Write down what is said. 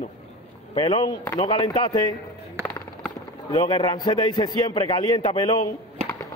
Pelón, no calentaste. Lo que Rancé te dice siempre, calienta, Pelón.